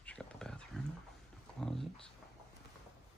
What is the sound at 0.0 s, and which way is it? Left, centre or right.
Wild animals, centre.